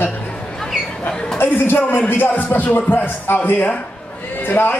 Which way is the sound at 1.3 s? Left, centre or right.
Left.